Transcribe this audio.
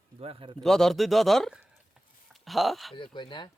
দোয়া ধর, তুই দোয়া ধর। হ্যাঁ। কই না।